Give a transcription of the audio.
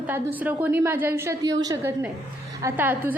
आता दुसरं कोणी माझ्या आयुष्यात येऊ शकत नाही. आता तुझा.